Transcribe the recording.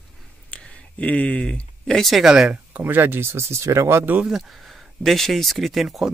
E é isso aí, galera. Como eu já disse, se vocês tiverem alguma dúvida, deixe aí escrito aí